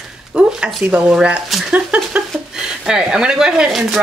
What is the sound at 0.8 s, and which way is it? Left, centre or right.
Speech, centre.